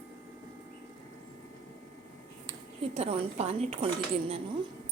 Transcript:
ಈ ಥರ ಒಂದು ಪಾನ್ ಇಟ್ಕೊಂಡಿದ್ದೀನಿ ನಾನು.